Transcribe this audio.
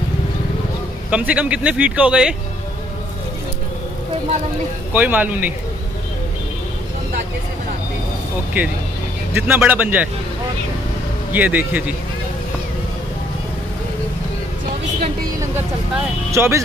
कम से कम कितने फीट का होगा ये? कोई मालूम नहीं। कोई मालूम नहीं। अंदाजे से बनाते हैं। ओके जी, जितना बड़ा बन जाए। ये देखिए जी, 24 घंटे ये लंगर चलता है। 24।